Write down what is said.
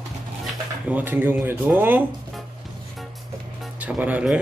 요 같은 경우에도 자바라를.